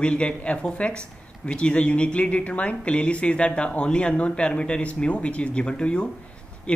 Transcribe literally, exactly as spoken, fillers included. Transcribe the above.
We'll get f of x, which is a uniquely determined, clearly says that the only unknown parameter is mu, which is given to you. If